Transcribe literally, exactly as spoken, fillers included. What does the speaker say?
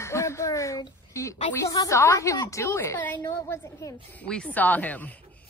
Or a bird. I He, we saw him do it. But I know it wasn't him. We saw him.